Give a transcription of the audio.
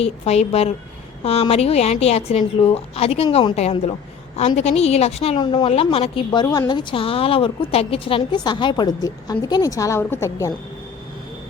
Fibre మరియు anti ఆక్సిడెంట్లు అధికంగా ఉంటాయి అందులో. అందుకని ఈ లక్షణాలు ఉండడం వల్ల మనకి బరువు అన్నది చాలా వరకు తగ్గించడానికి సహాయపడుద్ది. అందుకే నేను చాలా వరకు తగ్గాను.